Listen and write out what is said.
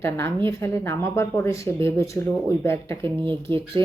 নামিয়ে ফেলে। নামাবার পরে সে ভেবেছিল ওই ব্যাগটাকে নিয়ে গিয়ে ট্রেন।